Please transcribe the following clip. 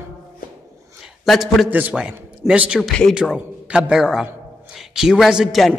Let's put it this way. Mr. Pedro Cabrera, Q Residential.